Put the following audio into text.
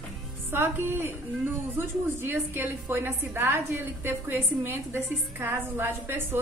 Só que nos últimos dias que ele foi na cidade, ele teve conhecimento desses casos lá de pessoas.